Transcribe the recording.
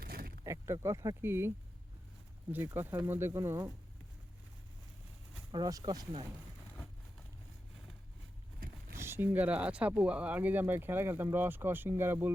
একটা কথা কি, যে কথার মধ্যে কোনো রসকস নাই। সিঙ্গারা। আচ্ছা আপু, আগে যে আমরা খেলা খেলতাম রস কস সিঙ্গারা।